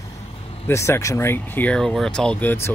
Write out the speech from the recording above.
This section right here where it's all good, so